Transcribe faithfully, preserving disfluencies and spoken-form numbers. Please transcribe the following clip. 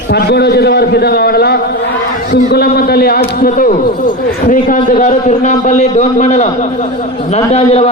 పదమూడవ జత వారు సిద్ధంగా ఉండాలా. సుంకులమ్మ తల్లి ఆశీస్సులతో శ్రీకాంత్ గారు, తిరునాంపల్లి, డోన్ మండలం, నంద్యాల జిల్లా.